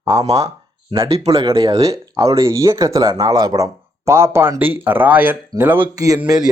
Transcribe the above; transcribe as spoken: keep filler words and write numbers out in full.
ஆமாம், நடிப்பில் கிடையாது, அவருடைய இயக்கத்தில் நாலாவது படம். பாப்பாண்டி, ராயன், நிலவுக்கு என்மேல்.